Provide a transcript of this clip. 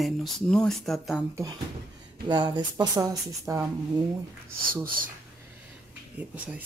Menos, no está tanto. La vez pasada sí estaba muy sucio. Y pues ahí.